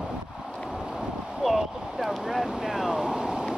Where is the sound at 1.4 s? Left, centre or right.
Centre.